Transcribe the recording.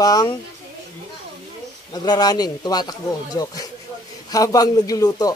Nagra-running, tumatakbo, joke. Habang nagluluto.